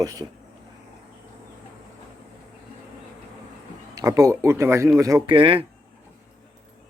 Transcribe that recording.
왔어. 아빠 올 때 맛있는 거 사올게.